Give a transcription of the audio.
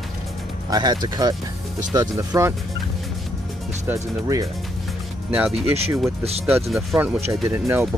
I had to cut the studs in the front, the studs in the rear. Now the issue with the studs in the front, which I didn't know